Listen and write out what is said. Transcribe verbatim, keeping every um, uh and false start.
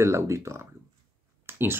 dell'auditorium.